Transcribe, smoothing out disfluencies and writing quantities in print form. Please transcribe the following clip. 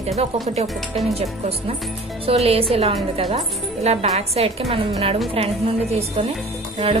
కదా, ఒక్కొక్కటి ఒక్కొక్కటి నేను చెప్పుకొస్తున్నా. సో లేస్ ఇలా ఉంది కదా, ఇలా బ్యాక్ సైడ్కి మనం నడుము ఫ్రంట్ నుండి తీసుకొని నడుము.